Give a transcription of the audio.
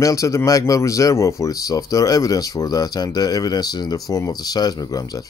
Melted the magma reservoir for itself. There are evidence for that, and the evidence is in the form of the seismograms that